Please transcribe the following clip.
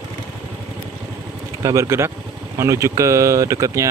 Kita bergerak menuju ke dekatnya.